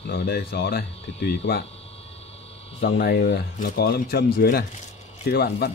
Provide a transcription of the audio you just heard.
Ở đây gió đây thì tùy các bạn. Dòng này nó có lâm châm dưới này, khi các bạn vặn.